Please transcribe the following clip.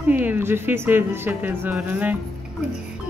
Filho, difícil resistir a tesoura, né? É difícil.